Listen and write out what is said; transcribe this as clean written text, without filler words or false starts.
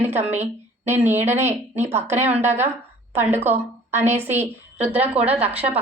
కమ్మి, నేను నీడనే నీ పక్కనే ఉండగా పండుకో అనేసి రుద్ర కూడా దక్ష.